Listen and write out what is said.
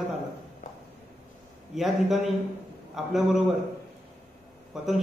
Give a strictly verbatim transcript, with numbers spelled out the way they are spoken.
आलं. या ठिकाणी आपल्याबरोबर पतंग.